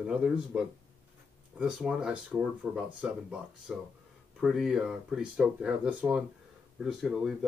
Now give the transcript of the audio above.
Others, but this one I scored for about $7. So pretty stoked to have this one. We're just going to leave that.